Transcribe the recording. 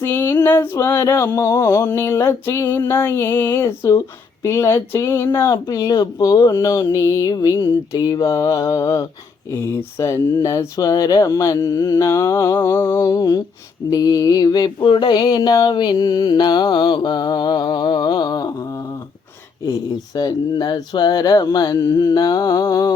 సిన స్వరము నిలచిన యేసు పిలచిన పిలుపును నీ వింటివా? ఏసన్న స్వరమన్నా నీవెప్పుడైనా విన్నావా? ఏసన్న స్వరమన్నా.